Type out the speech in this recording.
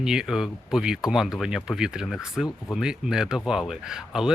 Командування повітряних сил вони не давали. Але